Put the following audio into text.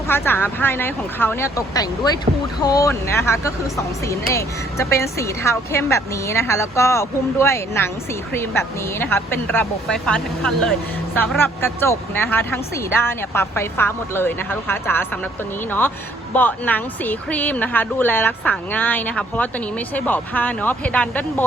ลูกค้าจ๋าภายในของเขาเนี่ยตกแต่งด้วย two-tone นะคะ ก็คือ 2 สีนั่นเอง จะเป็นสีเทาเข้มแบบนี้นะคะ แล้วก็หุ้มด้วยหนังสีครีมแบบนี้นะคะ เป็นระบบไฟฟ้าทั้งคันเลยสำหรับกระจกนะคะ ทั้ง 4 ด้านเนี่ยปรับไฟฟ้าหมดเลยนะคะ ลูกค้าจ๋าสำหรับตัวนี้เนาะเบาะหนังสีครีมนะคะ ดูแลรักษาง่ายนะคะ เพราะว่าตัวนี้ไม่ใช่เบาะผ้าเนาะเพดานด้านบน